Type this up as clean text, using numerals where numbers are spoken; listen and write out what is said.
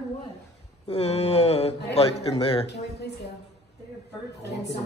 What? Like in there. Can we please go? Can